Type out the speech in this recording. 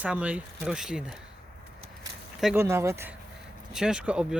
Samej rośliny. Tego nawet ciężko objąć.